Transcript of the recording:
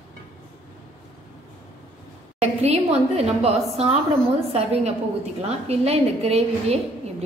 இந்த க்ரீம் வந்து நம்ம சாப்பிடும் போது சர்விங் அப்போ ஊற்றிக்கலாம், இல்லை இந்த கிரேவிலேயே இப்படி.